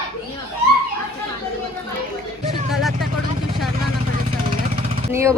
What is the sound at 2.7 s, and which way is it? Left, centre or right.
Speech, centre.